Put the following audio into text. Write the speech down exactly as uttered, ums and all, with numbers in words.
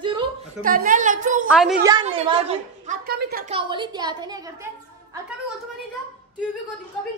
Jiru kanneen lachuu. Ani yaanne maaki. Akkamitti harkaan walii dhiyaatanii agartee, akkamii wantumanii jaa tiibii godhin qabin.